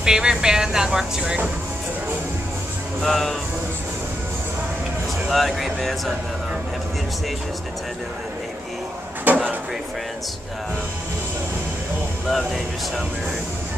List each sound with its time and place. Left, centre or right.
0.0 s speech: centre
3.0 s speech: centre
5.3 s speech: centre
9.3 s a sound: right